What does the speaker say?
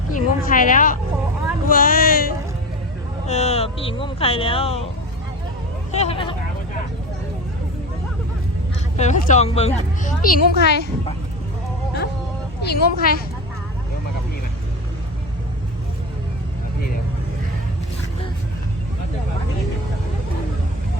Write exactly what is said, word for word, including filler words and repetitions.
พี่หญิงงุ้มใครแล้ว เว้ย เออ พี่หญิงงุ้มใครแล้ว ไปมาจองเบิงพี่หญิงงุ้มใคร พี่หญิงงุ้มใคร เดี๋ยวมากับพี่มา มาพี่เดี๋ยว